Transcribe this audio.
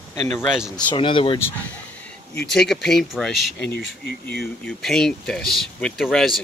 And the resin. So in other words, you take a paintbrush and you paint this with the resin.